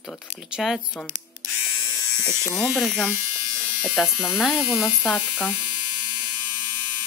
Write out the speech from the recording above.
Вот включается он таким образом. Это основная его насадка.